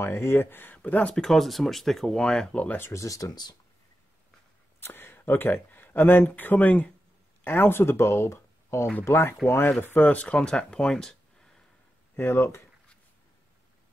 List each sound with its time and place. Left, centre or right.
0.0 s speech: left
1.1 s speech: centre
2.8 s speech: left
4.7 s speech: left; by 11.6 s centre
12.2 s speech: left